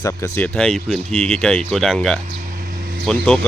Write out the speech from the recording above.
ทรัพย์เกษตรไทยพื้นที่ใกล้ๆโกดังกะ ฝนตก